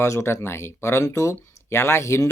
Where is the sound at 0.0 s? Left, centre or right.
Left.